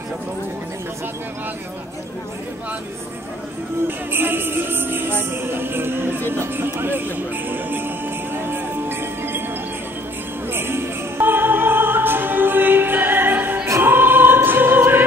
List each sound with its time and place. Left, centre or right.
3.8 s music: right
10.5 s music: right